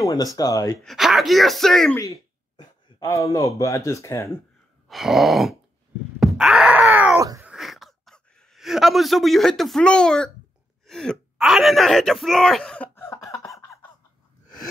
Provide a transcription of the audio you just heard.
In the sky. How can you see me? I don't know, but I just can. Oh. Ow! I'm assuming you hit the floor. I did not hit the floor.